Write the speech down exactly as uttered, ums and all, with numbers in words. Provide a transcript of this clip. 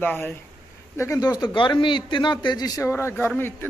है। लेकिन दोस्तों गर्मी इतना तेजी से हो रहा है, गर्मी इतना।